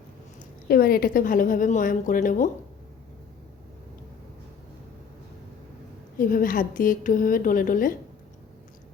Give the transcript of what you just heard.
এবার এটাকে ভালোভাবে ময়াম করে নেব। এইভাবে হাত দিয়ে একটু এভাবে ডলে ডলে।